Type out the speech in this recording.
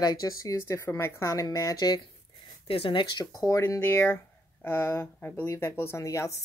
I just used it for my Clown and Magic. There's an extra cord in there. I believe that goes on the outside.